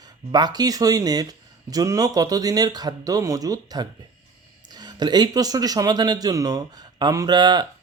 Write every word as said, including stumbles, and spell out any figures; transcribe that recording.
বাকি সৈন্যের জন্য কতদিনের খাদ্য মজুদ থাকবে? তাহলে এই প্রশ্নটি সমাধানের জন্য আমরা